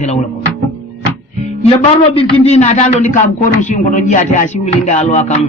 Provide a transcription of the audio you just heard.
La wo le kono. I ye barloo birikindi naata a londi kaabu kooriŋ siŋ koto jiyaate a si wulindi a loo a kaŋ.